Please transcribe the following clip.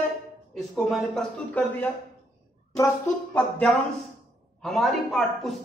इसको मैंने प्रस्तुत कर दिया। प्रस्तुत पद्यांश हमारी पाठ्यपुस्तक।